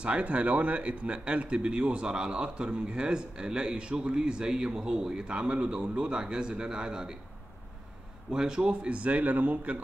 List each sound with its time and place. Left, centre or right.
0.0 s speech: right
8.3 s a man's voice: centre